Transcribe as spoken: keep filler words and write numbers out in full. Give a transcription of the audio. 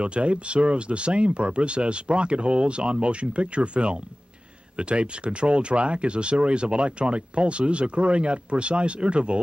Tape serves the same purpose as sprocket holes on motion picture film. The tape's control track is a series of electronic pulses occurring at precise intervals.